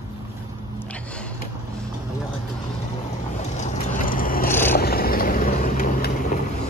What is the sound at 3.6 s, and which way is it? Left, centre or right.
Vehicle, left.